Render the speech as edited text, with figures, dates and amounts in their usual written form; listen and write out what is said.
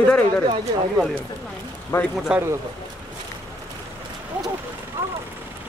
इधर है, इधर है। आगे वाले। भाई एक मिनट साइड हो जाओ।